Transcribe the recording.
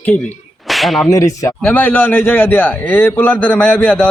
খেইবে, এখন আপনার ইচ্ছা। না ভাই, লন এই জায়গা দিয়া এই পোলার ধারে মায়া বিয়া দেওয়া।